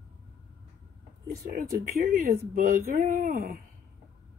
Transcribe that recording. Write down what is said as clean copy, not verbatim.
He sure is a curious bugger, huh?